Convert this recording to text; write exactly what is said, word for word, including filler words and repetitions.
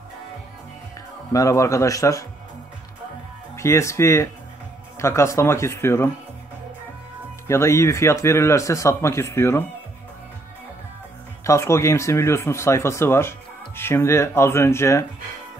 Merhaba arkadaşlar. P S P takaslamak istiyorum. Ya da iyi bir fiyat verirlerse satmak istiyorum. Tasko Games'in biliyorsunuz sayfası var. Şimdi az önce